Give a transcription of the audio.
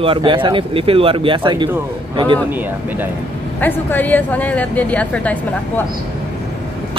Luar biasa nih, Livi luar biasa gitu. Kayak gitu. Ini ya, beda ya. I suka dia soalnya lihat dia di advertisement Aqua.